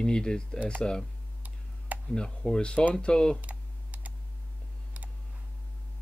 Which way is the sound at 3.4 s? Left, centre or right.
Right.